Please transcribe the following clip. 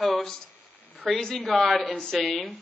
Host, praising God and saying,